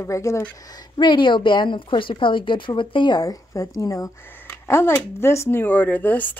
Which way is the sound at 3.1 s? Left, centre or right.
Left.